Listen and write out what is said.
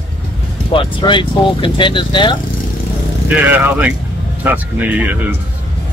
What, 3, 4 contenders now? Yeah, I think Tuscany is